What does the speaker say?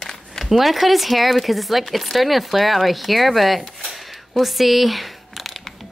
I want to cut his hair because it's starting to flare out right here, but we'll see.